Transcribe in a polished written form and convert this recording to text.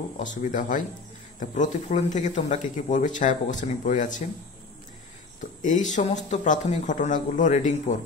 অসুবিধা হয়। তা প্রতিফলন থেকে তোমরা কী কী পড়বে, ছায়া প্রকাশনী বই আছে। তো এই সমস্ত প্রাথমিক ঘটনাগুলো রিডিং পড়বে।